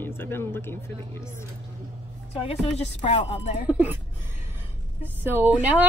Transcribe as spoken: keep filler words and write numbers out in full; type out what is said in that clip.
I've been looking for these. So I guess it was just Sprout out there. So now.